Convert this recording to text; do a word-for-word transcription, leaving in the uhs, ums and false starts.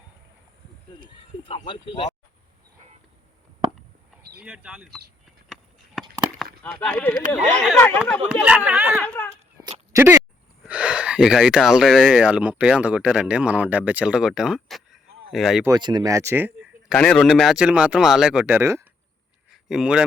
చిటి. ఇక అయితే ఆల్రెడీ వాళ్ళు ముప్పై అంత కొట్టారండి, మనం డెబ్బై చిల్లర కొట్టాం. ఇక అయిపోవచ్చింది మ్యాచ్. కానీ రెండు మ్యాచ్లు మాత్రం వాళ్ళే కొట్టారు. ఈ మూడో.